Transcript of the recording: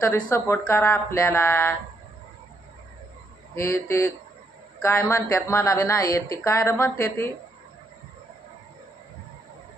तरी सपोर्ट करा आपल्याला. हे ते काय म्हणतात मला बी नाही येत ती, काय रे म्हणते ती.